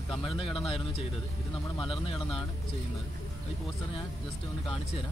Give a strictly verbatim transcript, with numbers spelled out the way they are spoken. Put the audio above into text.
കമഴ്ന്ന് കിടന്നായിരുന്നു ചെയ്തത്. ഇത് നമ്മൾ മലർന്ന് കിടന്നാണ് ചെയ്യുന്നത്. ഈ പോസ്ചർ ഞാൻ ജസ്റ്റ് ഒന്ന് കാണിച്ചു തരാം.